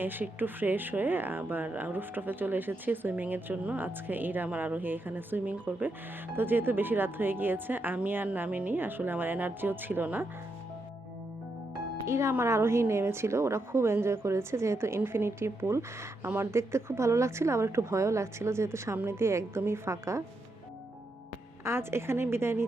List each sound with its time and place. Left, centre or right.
0.0 s speech: right
12.0 s a woman's voice: right
21.6 s a woman's voice: right